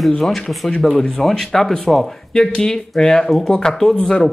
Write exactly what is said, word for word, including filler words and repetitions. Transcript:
Horizonte, que eu sou de Belo Horizonte, tá, pessoal? E aqui é, eu vou colocar todos os aeroportos.